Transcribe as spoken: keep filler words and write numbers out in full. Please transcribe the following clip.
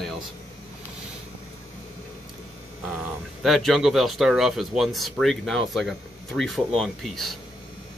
Nails. Um, that jungle val started off as one sprig. Now it's like a three foot long piece.